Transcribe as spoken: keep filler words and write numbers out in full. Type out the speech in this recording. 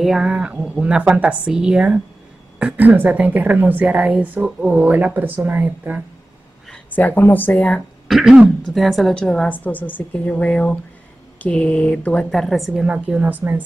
Una fantasía, o sea, tienen que renunciar a eso, o es la persona esta, sea como sea, tú tienes el ocho de bastos, así que yo veo que tú vas a estar recibiendo aquí unos mensajes.